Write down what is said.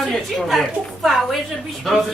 Przeczyta uchwałę, żebyśmy Drodzy.